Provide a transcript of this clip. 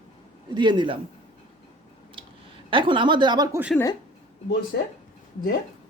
দিয়ে নিলাম। এখন আমাদের আবার কোশ্চেনে বলছে যে